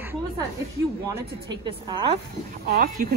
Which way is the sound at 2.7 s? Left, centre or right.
Right.